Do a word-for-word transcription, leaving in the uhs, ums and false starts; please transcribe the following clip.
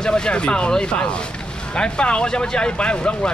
啥物食？百五一百五，来百五，我啥物食一百五，拢有来。